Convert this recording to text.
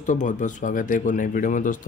तो बहुत बहुत स्वागत है एक और नई वीडियो में दोस्तों।